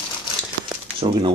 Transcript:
So we're going to